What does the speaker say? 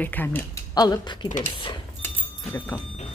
Gerekenleri alıp gideriz. Hadi bakalım.